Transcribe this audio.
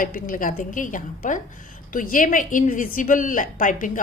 Piping लगा देंगे यहाँ पर। तो ये मैं इनविजिबल पाइपिंग।